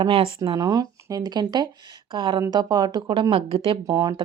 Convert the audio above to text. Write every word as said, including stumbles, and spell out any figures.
వేస్తున్నాను, ఎందుకంటే కారంతో పాటు కూడా మగ్గితే బాగుంటుంది.